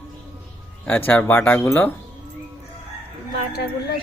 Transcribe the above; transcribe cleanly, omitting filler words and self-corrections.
আচ্ছা, আর বাটাগুলো? বাটাগুলো।